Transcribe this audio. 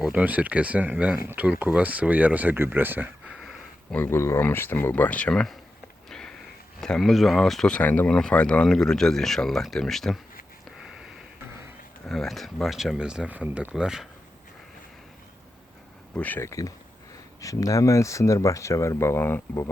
Odun sirkesi ve turkuva sıvı yarasa gübresi uygulamıştım bu bahçeme. Temmuz ve Ağustos ayında bunun faydalarını göreceğiz inşallah demiştim. Evet, bahçemizde fındıklar bu şekil. Şimdi hemen sınır bahçe var babam.